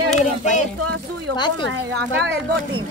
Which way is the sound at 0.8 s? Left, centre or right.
Right.